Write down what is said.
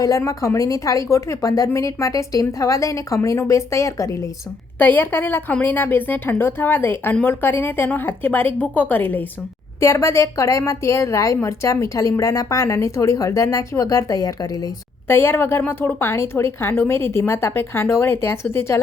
બોઇલરમાં ખમણીની થાળી ગોઠવી 15 મિનિટ માટે સ્ટીમ થવા દઈને ખમણીનો બેઝ તૈયાર કરી લઈશું. તૈયાર કરેલા ખમણીના બેઝને ઠંડો થવા દઈ અનમોલ્ડ કરીને તેનો હાથથી બારીક ભૂકો કરી લઈશું. ત્યારબાદ એક કડાઈમાં તેલ, રાઈ, મરચાં, મીઠા લીમડાના પાન અને થોડી હળદર નાખી વઘાર તૈયાર કરી લઈશું. તૈયાર વઘારમાં થોડું પાણી, થોડી ખાંડ ઉમેરી ધીમા તાપે ખાંડ ઓગળે ત્યાં સુધી ચલાવી.